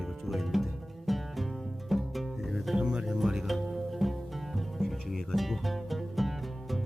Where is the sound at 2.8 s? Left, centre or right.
Centre.